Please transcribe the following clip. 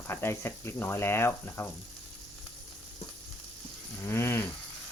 ผัดได้สักเล็กน้อยแล้วนะครับผม